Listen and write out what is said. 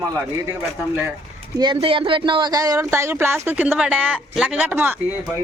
మళ్ళా నీట్గా పెడతాంలే. ఎంత ఎంత పెట్టినావు? ఒక ఎవరైనా తాగి ప్లాస్క్ కింద పడా లెక్క కట్టమా.